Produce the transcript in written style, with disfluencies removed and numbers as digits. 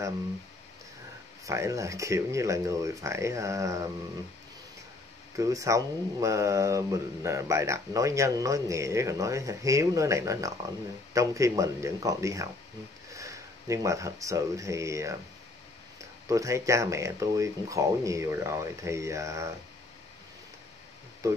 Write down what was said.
Phải là kiểu như là người phải cứ sống mình bài đặt nói nhân nói nghĩa rồi nói hiếu nói này nói nọ, trong khi mình vẫn còn đi học. Nhưng mà thật sự thì tôi thấy cha mẹ tôi cũng khổ nhiều rồi, thì tôi.